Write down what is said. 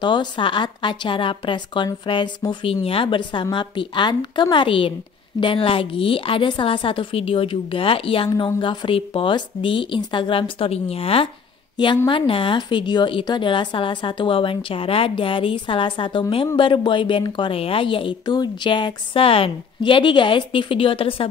Saat acara press conference movie-nya bersama Pian kemarin. Dan lagi ada salah satu video juga yang Nongaf repost di Instagram story-nya, yang mana video itu adalah salah satu wawancara dari salah satu member boyband Korea, yaitu Jackson. Jadi guys, di video tersebut